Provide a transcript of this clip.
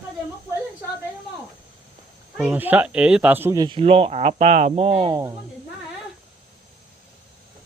Sab ev ib tav su ces tsis lo av tas mog.